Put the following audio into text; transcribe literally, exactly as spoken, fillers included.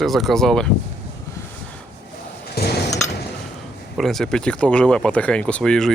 Заказали. В принципі, TikTok живе потихеньку своєю.